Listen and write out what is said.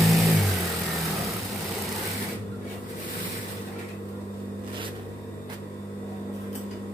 (no speech)